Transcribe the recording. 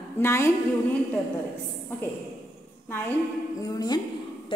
9 union territories. Okay, 9 union.